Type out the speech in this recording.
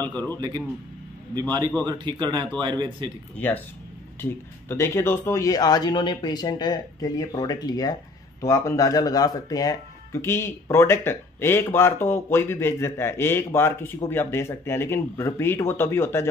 करो, लेकिन बीमारी को अगर ठीक करना है तो आयुर्वेद से ठीक करो। यस, ठीक। तो देखिए दोस्तों, ये आज इन्होंने पेशेंट के लिए प्रोडक्ट लिया है, तो आप अंदाज़ा लगा सकते हैं, क्योंकि प्रोडक्ट एक बार तो कोई भी बेच देता है, एक बार किसी को भी आप दे सकते हैं, लेकिन रिपीट वो तभी होता है जब।